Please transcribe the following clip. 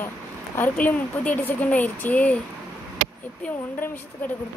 அதுக்குள்ளேயும் 38 செகண்ட் ஆயிடுச்சு. எப்பயும் 1.5 நிமிஷத்துக்கிட்ட கொடுப்பேன்.